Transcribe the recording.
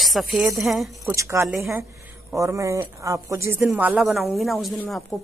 सफ़ेद हैं, कुछ काले हैं। और मैं आपको जिस दिन माला बनाऊंगी ना उस दिन मैं आपको।